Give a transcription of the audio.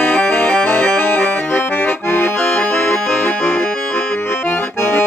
(no speech)